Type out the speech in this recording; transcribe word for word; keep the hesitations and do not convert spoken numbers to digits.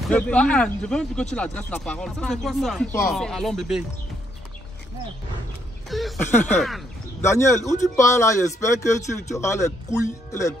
Je, ah, je veux même plus que tu l'adresses la parole. Ça, c'est quoi ça? Tu parles. Oh, allons, bébé. Daniel, où tu parles là, j'espère que tu, tu auras les couilles et les